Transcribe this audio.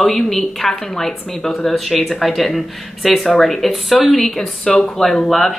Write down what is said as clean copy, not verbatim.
Unique. Kathleen Lights made both of those shades if I didn't say so already. It's so unique and so cool. I love